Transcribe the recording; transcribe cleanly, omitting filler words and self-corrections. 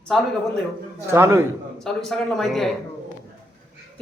चालू आहे का बंद आहे हो? चालू आहे. चालू आहे, सगळ्यांना माहिती आहे.